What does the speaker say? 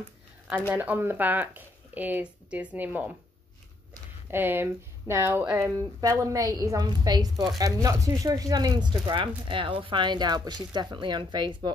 And then on the back is Disney Mum. Now, Bella May is on Facebook. I'm not too sure if she's on Instagram. I will find out, but she's definitely on Facebook.